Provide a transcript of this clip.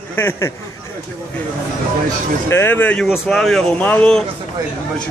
Еве Југославија во мало.